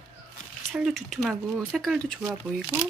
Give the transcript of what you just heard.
살도 두툼하고 색깔도 좋아 보이고.